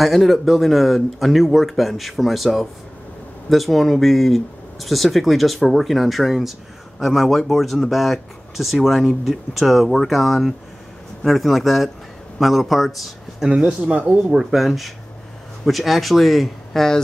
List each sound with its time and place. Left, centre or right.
0.0 s speech: centre
13.8 s speech: right
14.3 s speech: centre